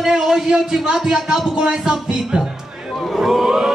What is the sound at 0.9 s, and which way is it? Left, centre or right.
Music, centre.